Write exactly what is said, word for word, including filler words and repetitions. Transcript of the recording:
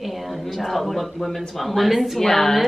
And mm-hmm. It's called uh, Women's Wellness. Women's yeah.